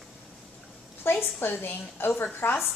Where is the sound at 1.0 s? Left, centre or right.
Left.